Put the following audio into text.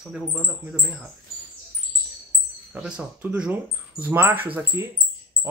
Estão derrubando a comida bem rápido. Tá, pessoal? Tudo junto. Os machos aqui.